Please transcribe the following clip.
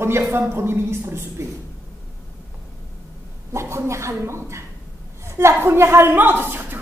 Première femme Premier ministre de ce pays. La première Allemande. La première Allemande surtout.